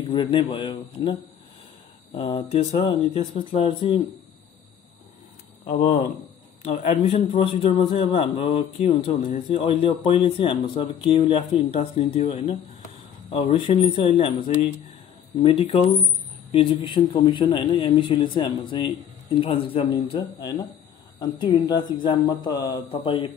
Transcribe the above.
Grade नै भयो, होइन? त्यो छ। अनि त्यसपछि लगाएर चाहिँ अब एडमिसन प्रोसिजरमा चाहिँ अब हाम्रो के हुन्छ भन्दाखेरि चाहिँ अहिले पहिले चाहिँ हाम्रो चाहिँ अब केयुले आफ्नै इन्ट्रान्स लिन्थ्यो, होइन? अब रिसेन्टली चाहिँ अहिले हाम्रो चाहिँ medical education commission, होइन, एमइसीले चाहिँ हाम्रो चाहिँ इन्ट्रान्स इक्जाम लिन्छ, होइन? अनि त्यो इन्ट्रान्स इक्जाममा त तपाईँ।